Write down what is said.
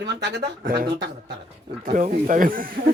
Tageda, tageda, tageda, tageda.